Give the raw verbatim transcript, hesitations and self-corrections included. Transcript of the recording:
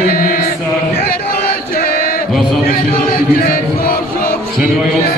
Miejscach. Zwracamy się do kibiców przebywających.